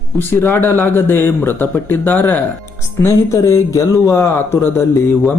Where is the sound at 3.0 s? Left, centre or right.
Left.